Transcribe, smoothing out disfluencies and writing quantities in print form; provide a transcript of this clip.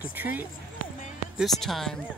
Or treat. This time